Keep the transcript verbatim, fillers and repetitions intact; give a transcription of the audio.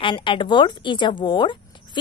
An adverb is a word.